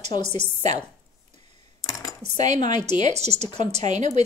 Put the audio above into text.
Electrolysis cell. The same idea, it's just a container with